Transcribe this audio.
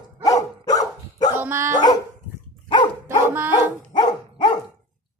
Toma. Toma.